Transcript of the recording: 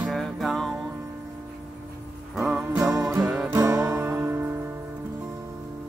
Gone from door to door.